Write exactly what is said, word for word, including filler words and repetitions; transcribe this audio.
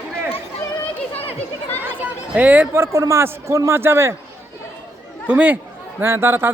এরপর কোন মাছ কোন মাছ যাবে তুমি? হ্যাঁ, দাঁড়া।